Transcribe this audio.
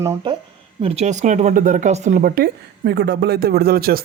ఉంటే మీరు చేసుకునేటువంటి దరఖాస్తులను బట్టి మీకు డబ్బులు అయితే విడుదల చేస్తారు.